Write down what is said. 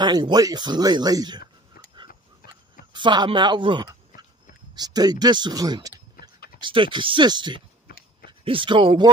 I ain't waiting for later. 5-mile run. Stay disciplined. Stay consistent. It's gonna work.